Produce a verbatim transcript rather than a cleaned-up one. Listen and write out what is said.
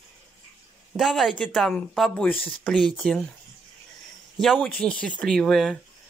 Давайте там побольше сплетен. Я очень счастливая.